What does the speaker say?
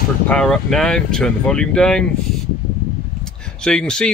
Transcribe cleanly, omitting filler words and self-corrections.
For power up now, turn the volume down. So you can see